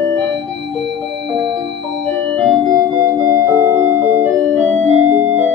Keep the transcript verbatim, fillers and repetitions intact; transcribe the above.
(no speech)